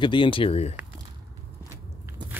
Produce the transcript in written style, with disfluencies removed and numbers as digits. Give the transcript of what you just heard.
Look at the interior.